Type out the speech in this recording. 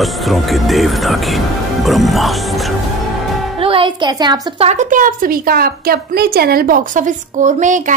अस्त्रों के देवता की ब्रह्मास्त्र। हेलो गाइस, कैसे हैं आप सब? स्वागत है आप सभी का आपके अपने channel box office score में।